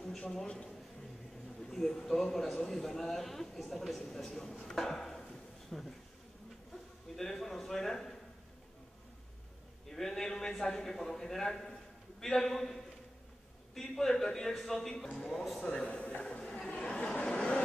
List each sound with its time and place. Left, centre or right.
0.5 s a man's voice: centre
1.6 s a man's voice: centre
7.2 s a sound: centre
9.8 s a man's voice: centre
16.3 s chatter: centre
17.2 s vehicle: left